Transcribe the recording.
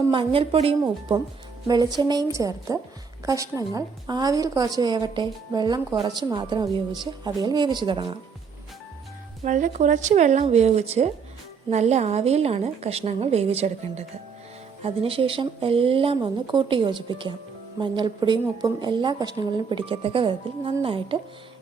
മഞ്ഞൾപ്പൊടിയും ഉപ്പും വെളിച്ചെണ്ണയും ചേർത്ത് കഷ്ണങ്ങൾ ആവിയിൽ കുറച്ച് വേവട്ടെ. വെള്ളം കുറച്ച് മാത്രം ഉപയോഗിച്ച് അവിയൽ വേവിച്ച് തുടങ്ങാം. വളരെ കുറച്ച് വെള്ളം ഉപയോഗിച്ച് നല്ല ആവിയിലാണ് കഷ്ണങ്ങൾ വേവിച്ചെടുക്കേണ്ടത്. അതിനുശേഷം എല്ലാം ഒന്ന് കൂട്ടി യോജിപ്പിക്കാം. മഞ്ഞൾപ്പൊടിയും ഉപ്പും എല്ലാ കഷ്ണങ്ങളിലും പിടിക്കത്തക്ക വിധത്തിൽ നന്നായിട്ട്.